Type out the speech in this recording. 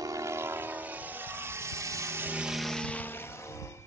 (no speech)